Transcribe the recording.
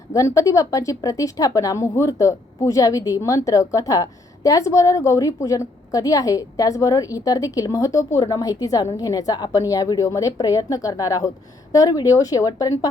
गणपती बाप्पांची प्रतिष्ठापना, मुहूर्त, पूजाविधी, मंत्र, कथा, त्याचबरोबर गौरीपूजन कधी आहे, त्याचबरोबर इतर देखील महत्त्वपूर्ण माहिती जाणून घेण्याचा आपण या व्हिडिओमध्ये प्रयत्न करणार आहोत. तर व्हिडिओ शेवटपर्यंत.